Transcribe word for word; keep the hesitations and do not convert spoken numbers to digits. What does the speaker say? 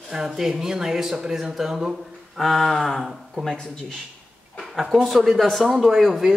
Ah, termina isso apresentando a, como é que se diz? A consolidação do Ayurveda.